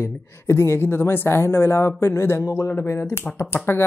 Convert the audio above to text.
ඉතින් ඒක හින්දා තමයි සෑහෙන වෙලාවක් වෙන්නේ. දැන් ඔයගොල්ලන්ට පේනවා ඇති පට පට.